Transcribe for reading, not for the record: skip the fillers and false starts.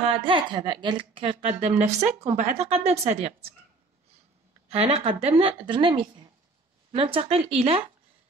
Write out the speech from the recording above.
هكذا قال لك قدم نفسك ومن بعدها قدم صديقتك. هنا قدمنا، درنا مثال. ننتقل إلى.